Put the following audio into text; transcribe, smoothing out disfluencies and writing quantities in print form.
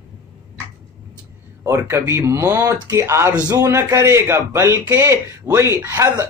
और कभी मौत की आरज़ू न करेगा, बल्कि वही हद।